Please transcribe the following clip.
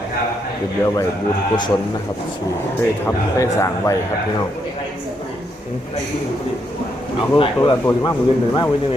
เก็บเหลือไว้บุญกุศลนะครับที่เคยทำเคยสร้างไว้ครับพี่น้อง เอาตัวที่มามืออื่นมามือยังไง